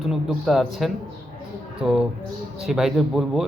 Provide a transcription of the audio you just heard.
নতুন উদ্যোক্তা আছেন, তো সেই ভাইদের বলবো।